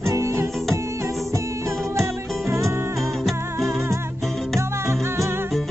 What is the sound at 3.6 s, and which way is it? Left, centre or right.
Music, right.